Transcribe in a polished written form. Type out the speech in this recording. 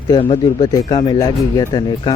તો મજૂર બધે કામે લાગી ગયા હતા ને કામ.